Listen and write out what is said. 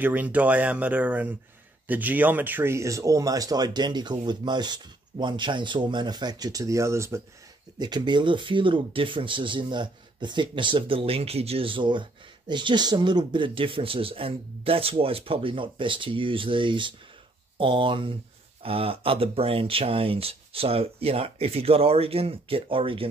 In diameter, and the geometry is almost identical with most one chainsaw manufacturer to the others, but there can be a few little differences in the thickness of the linkages, or there's just some little bit of differences, and that's why it's probably not best to use these on other brand chains. So, you know, if you got Oregon, get Oregon.